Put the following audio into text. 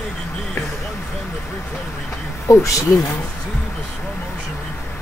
Oh, she know.